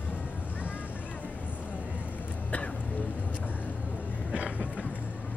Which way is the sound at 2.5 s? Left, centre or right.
Left.